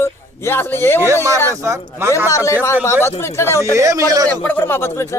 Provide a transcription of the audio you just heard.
అసలు ఏం మారలేదు సార్. ఏం మారలేదు. మా బతుకులు ఇట్లనే ఉంటాయి. ఏమి లేదు. ఎప్పుడు కూడా మా బతుకులు ఇట్లనే.